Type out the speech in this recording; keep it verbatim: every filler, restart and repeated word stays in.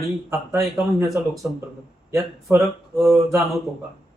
आणि आता एका महिन्याचा लोकसंपर्क यात फरक अ, जाणवतो का?